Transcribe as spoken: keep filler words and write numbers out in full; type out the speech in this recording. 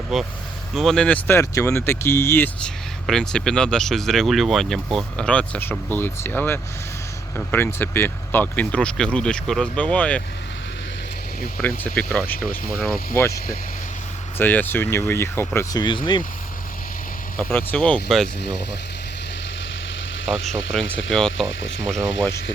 Бо, ну, вони не стерті, вони такі і є. В принципі, треба щось з регулюванням погратися, щоб були ці. Але, в принципі, так, він трошки грудочку розбиває. І, в принципі, краще. Ось можемо побачити. Це я сьогодні виїхав, працюю з ним, а працював без нього. Так що, в принципі, отак ось можемо бачити.